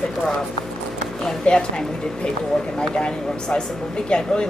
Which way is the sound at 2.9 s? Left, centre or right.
Left.